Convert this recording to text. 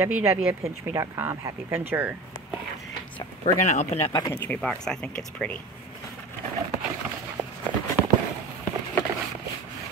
www.pinchme.com. Happy Pincher. So we're going to open up my Pinch Me box. I think it's pretty.